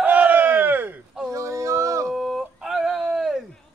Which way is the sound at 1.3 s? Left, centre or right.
Right.